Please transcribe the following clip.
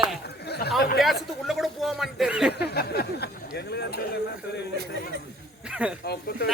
அவன் பேசுறதுக்குள்ள கூட போவான்னு தெரியல.